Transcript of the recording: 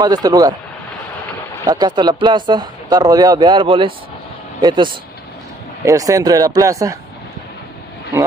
Más de este lugar. Acá está la plaza, está rodeado de árboles. Este es el centro de la plaza, ¿no?